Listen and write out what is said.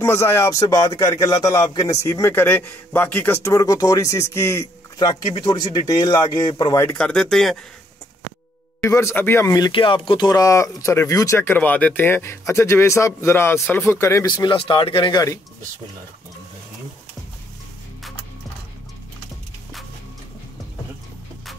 मज़ा आया आपसे बात करके, अल्लाह ताला आपके नसीब में करे। बाकी कस्टमर को थोड़ी सी इसकी ट्रक की भी थोड़ी सी डिटेल आगे प्रोवाइड कर देते हैं। व्यूअर्स अभी हम मिलके आपको थोड़ा सा रिव्यू चेक करवा देते हैं। अच्छा जावेद साहब ज़रा सेल्फ करें, बिस्मिल्लाह स्टार्ट करें गाड़ी। बिस्मिल्लाहिर्रहमानिर्रहीम।